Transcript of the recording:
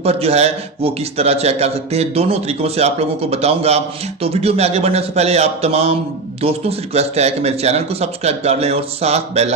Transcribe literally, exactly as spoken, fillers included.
पर जो है वो किस तरह चेक कर सकते हैं, दोनों तरीकों से आप लोगों को बताऊंगा। तो वीडियो में आगे बढ़ने से पहले आप तमाम दोस्तों से रिक्वेस्ट है कि मेरे चैनल को सब्सक्राइब कर लें और साथ बेल।